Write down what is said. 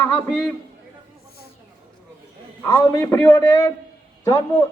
হাফি আওয়ামী পিরিয়ডে জন্ম।